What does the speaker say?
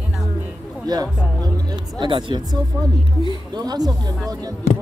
Yeah, and I got you. It's so funny. They'll ask of your indulgence.